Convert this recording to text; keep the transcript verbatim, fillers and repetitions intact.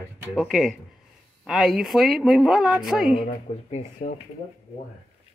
O quê? Aí foi bem bolado isso aí. Uma coisa pensando, foi da porra.